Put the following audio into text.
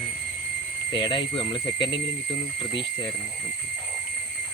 തേർഡായി പോയി. നമ്മൾ സെക്കൻഡെങ്കിലും കിട്ടുമെന്ന് പ്രതീക്ഷിച്ചായിരുന്നു.